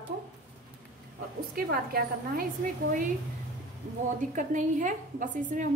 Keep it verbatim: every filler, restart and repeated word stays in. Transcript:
आपको। और उसके बाद क्या करना है, इसमें कोई वो दिक्कत नहीं है, बस इसमें।